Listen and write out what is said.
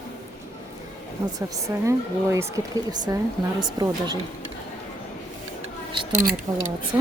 Оце все блискітки і все на розпродажі. Штани палаццо.